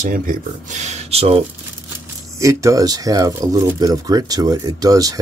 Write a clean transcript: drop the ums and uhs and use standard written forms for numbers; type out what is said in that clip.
Sandpaper. So it does have a little bit of grit to it. It does